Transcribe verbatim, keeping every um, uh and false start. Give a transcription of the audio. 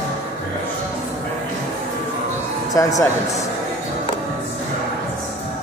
Ten seconds.